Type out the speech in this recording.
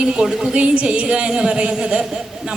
കൊടുക്കുകയും ചെയ്യുക എന്ന് പറയുന്നത്.